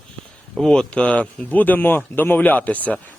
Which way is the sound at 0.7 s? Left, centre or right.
Centre.